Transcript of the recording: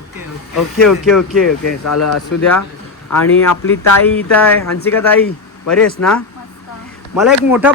Okay okay okay okay, चालेल, असू द्या. आणि आपली ताई इथं आहे, हंसिका ताई, बरी आहेस ना? मला एक मोठा.